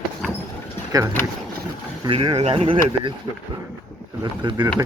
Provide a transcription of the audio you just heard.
কেন ভিডিও।